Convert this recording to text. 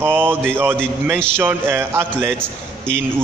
All the mentioned outlets in.